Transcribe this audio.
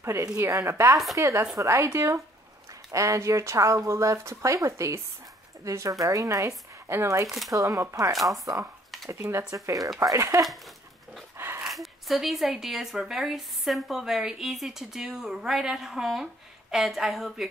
Put it here in a basket. That's what I do. And your child will love to play with these. These are very nice, and I like to peel them apart also. I think that's their favorite part. So these ideas were very simple, very easy to do right at home, and I hope your